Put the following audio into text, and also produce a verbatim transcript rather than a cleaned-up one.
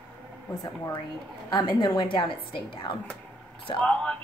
Wasn't worried. Um, and then went down, it stayed down. So.